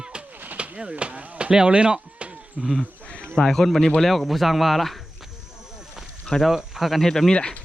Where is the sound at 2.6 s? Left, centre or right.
Right.